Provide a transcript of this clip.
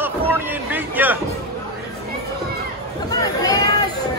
Californian beat ya. Come on, Cash.